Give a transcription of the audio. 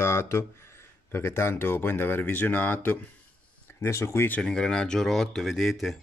Perché tanto poi andava revisionato. Adesso qui c'è l'ingranaggio rotto, vedete?